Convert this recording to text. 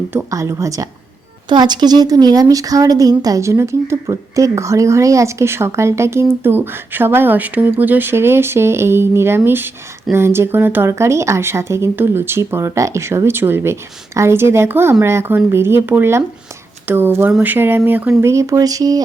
কিন্তু আলু ভাজা। তো আজকে যেহেতু নিরামিষ খাওয়ার দিন, তাই জন্য কিন্তু প্রত্যেক ঘরে ঘরেই আজকে সকালটা কিন্তু সবাই অষ্টমী পুজো সেরে এসে এই নিরামিষ যে কোনো তরকারি আর সাথে কিন্তু লুচি পরোটা এসবই চলবে। আর এই যে দেখো আমরা এখন বেরিয়ে পড়লাম। তো বরমশাই আমি এখন বেরিয়ে পড়েছি।